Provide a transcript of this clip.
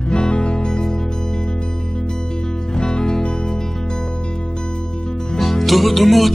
Tudo muda.